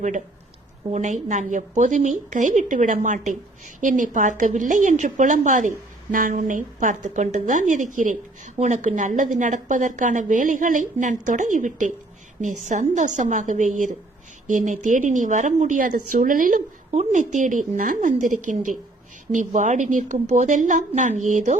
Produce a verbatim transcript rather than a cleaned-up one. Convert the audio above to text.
விடும். உன்னை நான் எப்போதுமே கைவிட்டு விட மாட்டேன். என்னை பார்க்கவில்லை என்று புலம்பாதே. நான் உன்னை பார்த்து கொண்டுதான் இருக்கிறேன். உனக்கு நல்லது நடப்பதற்கான வேலைகளை நான் தொடங்கிவிட்டேன். நீ சந்தோஷமாகவே இரு. என்னை தேடி நீ வர முடியாத சூழலிலும் உன்னை தேடி நான் வந்திருக்கின்றேன். நீ வாடி நிற்கும் போதெல்லாம் நான் ஏதோ